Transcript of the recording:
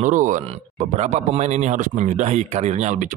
Menurun. Beberapa pemain ini harus menyudahi karirnya lebih cepat.